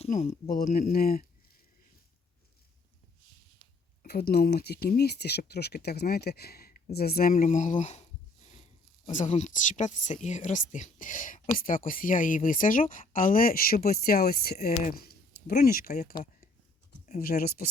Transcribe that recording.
Ну, було не в одному тільки місці, щоб трошки так, знаєте, за землю могло за ґрунт чіплятися і рости. Ось так ось я її висажу, але щоб оця ось брунічка, яка вже розпускається,